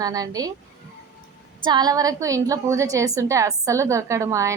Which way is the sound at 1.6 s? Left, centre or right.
Centre.